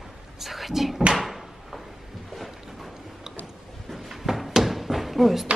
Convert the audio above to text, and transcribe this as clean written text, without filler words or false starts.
Заходи. Ой,